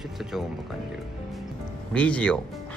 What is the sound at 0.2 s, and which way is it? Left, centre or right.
Speech, centre.